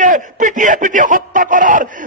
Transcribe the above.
পিটিয়ে পিটিয়ে হত্যা করার।